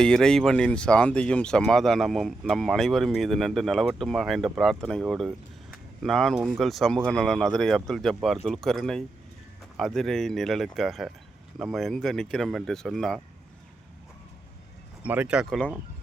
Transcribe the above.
இறைவனின் சாந்தியும் சமாதானமும் நம் அனைவரும் மீது நின்று நிலவட்டுமாக என்ற பிரார்த்தனையோடு நான் உங்கள் சமூக நலன் அதிரை அப்துல் ஜப்பார் துல்கர்னைன். அதிரை நிழலுக்காக நம்ம எங்கே நிற்கிறோம் என்று சொன்னால் மரைக்காக்குளம்.